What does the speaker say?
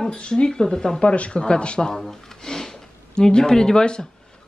Вот шли кто-то там, парочка какая-то шла. Ладно. Ну иди переодевайся.